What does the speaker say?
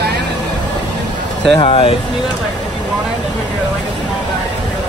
Say hi.